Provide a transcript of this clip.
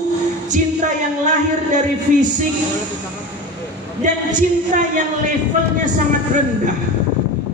Cinta yang lahir dari fisik, dan cinta yang levelnya sangat rendah.